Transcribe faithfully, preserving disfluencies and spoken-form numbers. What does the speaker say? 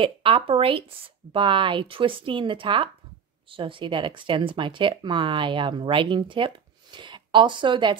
It operates by twisting the top. So see, that extends my tip, my um, writing tip. Also, that's